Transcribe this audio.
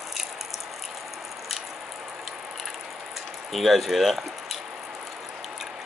You guys hear that?